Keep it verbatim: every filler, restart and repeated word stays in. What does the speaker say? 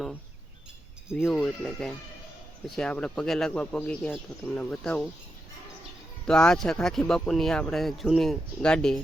View એટલે કે પછી આપણે પગે લાગવા પગી ગયા, તો તમને બતાવું. તો આ છે ખાખી બાપુની આપણે જૂની ગાડી.